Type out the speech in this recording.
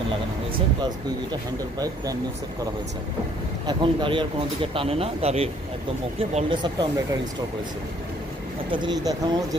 লাগানো হয়েছে, প্লাস দুইটা handle pipe brand new set করা হয়েছে। এখন গাড়ি আর কোনো দিকে টানে না, গাড়ির একদম ওকে। বল রেসারটা আমরা এটা ইনস্টল করেছি। একটা জিনিস দেখানো যে।